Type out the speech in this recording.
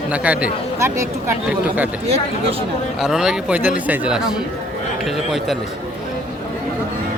না কাটে? কাটে, একটু কাটতে। একটু কাটে। একটু বেশি না। আর ওনারা কি 45 চাইছে লাস্ট? শেষে 45।